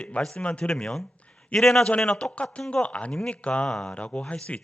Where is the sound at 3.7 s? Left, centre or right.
Centre.